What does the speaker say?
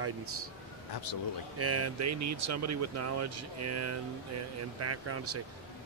Guidance. Absolutely. And they need somebody with knowledge and background to say,